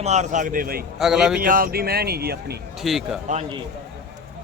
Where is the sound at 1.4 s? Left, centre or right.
Right.